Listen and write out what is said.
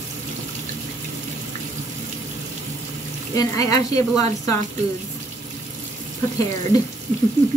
And I actually have a lot of soft foods prepared.